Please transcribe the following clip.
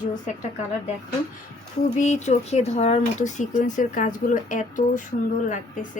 জোস একটা কালার দেখো, খুবই চোখে ধরার মতো সিকোয়েন্সের কাজগুলো এত সুন্দর লাগতেছে।